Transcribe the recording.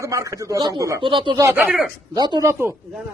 मार खाशील तुला सांगतो तुला. जातो तो, जातो, जा आता. जा तिकडं. जातो जातो.